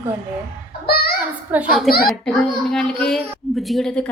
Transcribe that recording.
అనుకోండి. మనసు ప్రశాంతం. అయితే కరెక్ట్గా ఎన్ని గంటలకి బుజ్జిగడు అయితే.